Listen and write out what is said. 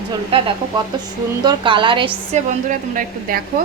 ঝোলটা দেখো কত সুন্দর কালার এসছে বন্ধুরা, তোমরা একটু দেখো।